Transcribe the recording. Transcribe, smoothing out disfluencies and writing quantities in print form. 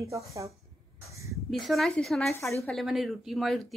চাওক, বিচনাই চিচনাই চাৰিওফালে মানে ৰুটি, মই ৰুটি।